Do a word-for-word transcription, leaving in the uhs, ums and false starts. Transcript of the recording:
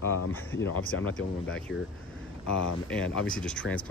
Um, you know, obviously I'm not the only one back here. Um, and obviously just transplant.